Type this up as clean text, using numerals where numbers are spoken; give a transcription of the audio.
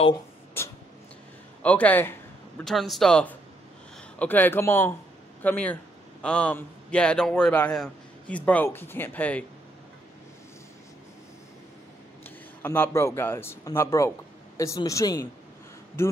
Okay, return the stuff. Okay, come on. Come here. Yeah, don't worry about him. He's broke. He can't pay. I'm not broke, guys. I'm not broke. It's the machine. Do